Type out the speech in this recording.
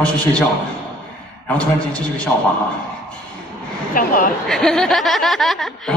要去睡觉了，然后突然间，这是个笑话哈。笑话。然